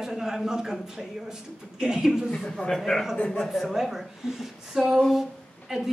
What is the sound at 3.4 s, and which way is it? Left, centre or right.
A woman's voice, centre.